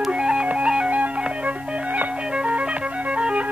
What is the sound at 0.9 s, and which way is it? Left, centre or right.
Music, right.